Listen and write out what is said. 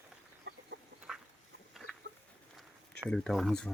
Şöyle bir tavuğumuz var.